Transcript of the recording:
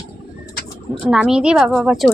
নামিয়ে দিয়ে বাবা আবার চলে।